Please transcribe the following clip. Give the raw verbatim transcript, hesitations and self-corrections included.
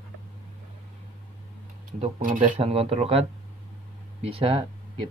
Untuk pengetesan kontrol cut bisa kita